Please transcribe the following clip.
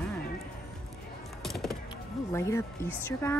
Ooh, light up Easter basket.